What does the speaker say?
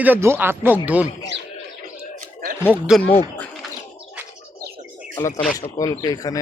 আত্মক ধুন, মুখ ধুন মুখ। আল্লাহ তাআলা সকলকে এখানে।